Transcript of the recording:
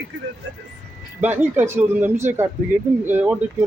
Ben ilk açıldığında müze kartla girdim. Oradaki